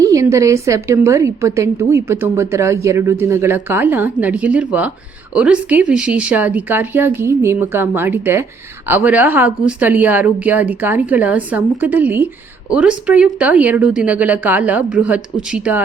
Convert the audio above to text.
ಎಂದರೆ ಸೆಪ್ಟೆಂಬರ್ 28, 29ರ 2 ದಿನಗಳ ಕಾಲ ನಡೆಯಲಿರುವ ಉರುಸ್ಗೆ ವಿಶೇಷ ಅಧಿಕಾರಿಯಾಗಿ ನೇಮಕ ಮಾಡಿದೆ. ಅವರ ಹಾಗೂ ಸ್ಥಳೀಯ ಆರೋಗ್ಯ ಅಧಿಕಾರಿಗಳ ಸಮ್ಮುಖದಲ್ಲಿ ಉರುಸ್ ಪ್ರಯುಕ್ತ 2 ದಿನಗಳ ಕಾಲ ಬೃಹತ್ ಉಚಿತ.